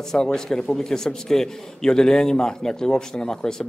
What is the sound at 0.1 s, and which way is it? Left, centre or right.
A man's voice, centre.